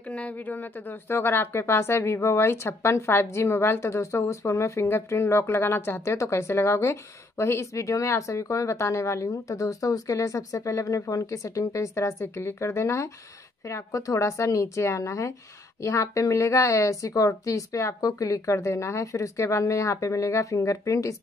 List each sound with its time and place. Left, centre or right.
0.1 s speech: centre; by 21.2 s left